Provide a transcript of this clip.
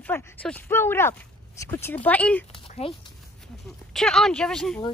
Fun. So let's throw it up. Let's go to the button. Okay. Turn it on, Jefferson.